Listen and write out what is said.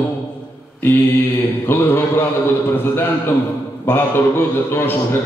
І коли його обрали бути президентом, багато робив для того, щоб